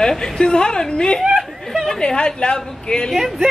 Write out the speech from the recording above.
She's hard on me. Une hard love girl.